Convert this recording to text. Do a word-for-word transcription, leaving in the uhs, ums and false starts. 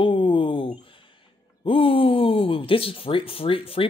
Ooh, this is free, free, free.